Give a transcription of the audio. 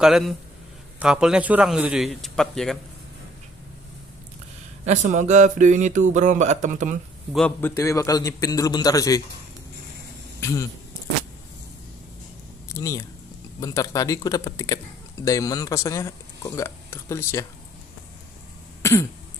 Kalian travelnya curang gitu cuy, cepat ya kan. Nah, semoga video ini tuh bermanfaat teman-teman. Gua BTW bakal nyipin dulu bentar cuy. Ini ya, bentar, tadi ku dapat tiket diamond rasanya kok nggak tertulis ya.